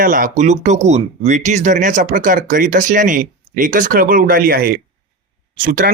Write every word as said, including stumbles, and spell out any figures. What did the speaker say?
कुलूप ठोकून वेठीस धरण्याचा प्रकार करीत असल्याने एकच खळबळ उडाली आहे. सूत्रां.